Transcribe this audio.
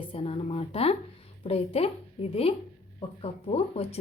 వేసాను అనమాట. ఇప్పుడైతే ఇది ఒక కప్పు వచ్చింది.